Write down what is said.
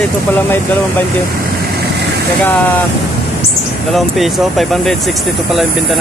Ito pala may 2.20. Saka 2 piso, 562 pala yung binta.